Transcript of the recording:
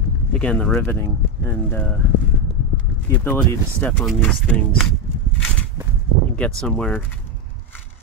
Again, the riveting and the ability to step on these things and get somewhere.